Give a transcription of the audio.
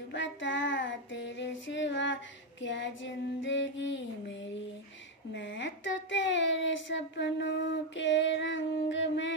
बता तेरे सिवा क्या जिंदगी मेरी। मैं तो तेरे सपनों के रंग में।